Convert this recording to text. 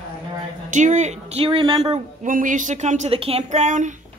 Do you remember when we used to come to the campground?